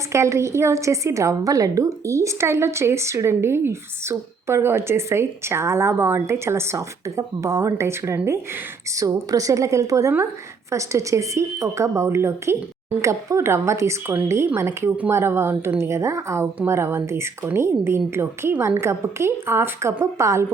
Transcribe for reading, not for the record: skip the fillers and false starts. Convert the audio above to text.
Calorie. ఇది వచ్చేసి రవ్వ లడ్డు. ఈ స్టైల్లో చేసి చూడండి, సూపర్గా వచ్చేస్తాయి, చాలా బాగుంటాయి, చాలా సాఫ్ట్గా బాగుంటాయి చూడండి. సో ప్రొసీజర్లోకి వెళ్ళిపోదామా? ఫస్ట్ వచ్చేసి ఒక బౌల్లోకి 1 కప్పు రవ్వ తీసుకోండి. మనకి ఉప్మా రవ్వ ఉంటుంది కదా, ఆ ఉప్మా రవ్వను తీసుకొని దీంట్లోకి 1 కప్పుకి హాఫ్ కప్పు పాలు.